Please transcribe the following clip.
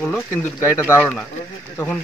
করলো, কিন্তু গাড়িটা দাঁড়ালো না। তখন।